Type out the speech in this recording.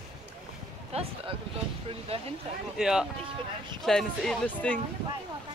Das da kommt doch pretty dahinter. Ja, kleines edles Ding.